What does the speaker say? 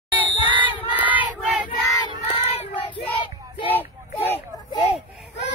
Dynamite, we're dynamite, we're tick, tick, tick, tick.